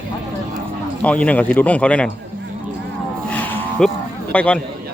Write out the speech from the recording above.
อ๋ออีหนึ่งกับสีดูนุ่งเขาได้นั่น ปึ๊บไปก่อน